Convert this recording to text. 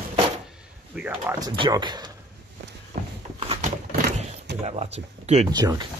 We got lots of junk. We got lots of good junk.